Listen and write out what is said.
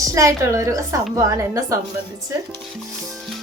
സ്പെഷ്യലായിട്ടുള്ളൊരു സംഭവമാണ് എന്നെ സംബന്ധിച്ച്.